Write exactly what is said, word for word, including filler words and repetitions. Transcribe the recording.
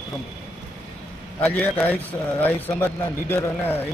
પ્રમુખ. આજે એક આહિર આહિર સમાજના લીડર અને.